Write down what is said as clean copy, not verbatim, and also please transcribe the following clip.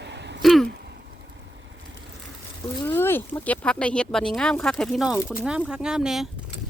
เอ้ยมาเก็บผักได้เห็ดบัดนี้งามคักแท้พี่น้องคุณงามคักงามแน่